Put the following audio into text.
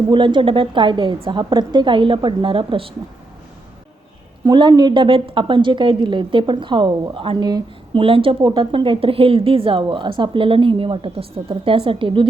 मुलांच्या डब्यात काय द्यायचं हा प्रत्येक आईला पडणारा प्रश्न. मुलांनी डब्यात आपण जे काही दिलं ते पण खावावं आणि मुलांच्या पोटात पण काहीतरी हेल्दी जावं असं आपल्याला नेहमी वाटत असतं. तर त्यासाठी दुधी.